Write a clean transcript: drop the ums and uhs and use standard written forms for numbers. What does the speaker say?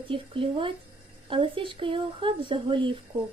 Хотів клювать, а лисичка його хап за голівку.